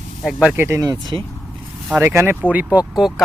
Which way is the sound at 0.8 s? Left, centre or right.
Right.